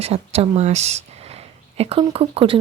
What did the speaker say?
7টা মাস। এখন খুব কঠিন।